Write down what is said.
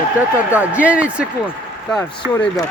Вот это да, 9 секунд. Так, все, ребят.